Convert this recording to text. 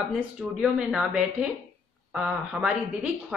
अपने स्टूडियो में ना बैठें। हमारी दिली।